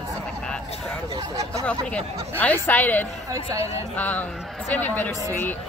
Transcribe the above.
Stuff like that. Overall, pretty good. I'm excited. I'm excited. It's gonna be bittersweet.